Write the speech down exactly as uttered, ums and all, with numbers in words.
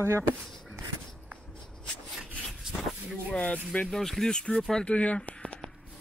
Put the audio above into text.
Her. Nu er den venter, vi skal lige have styr på alt det her.